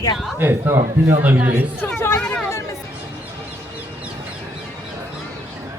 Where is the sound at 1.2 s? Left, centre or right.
Right.